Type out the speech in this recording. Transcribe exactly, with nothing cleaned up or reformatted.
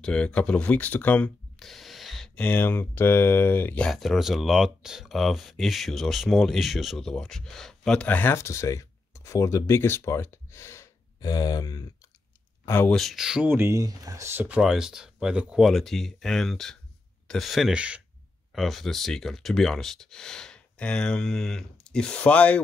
A couple of weeks to come. And uh, yeah, there is a lot of issues or small issues with the watch. But I have to say, for the biggest part, um, I was truly surprised by the quality and the finish of the Seagull, to be honest. Um, if I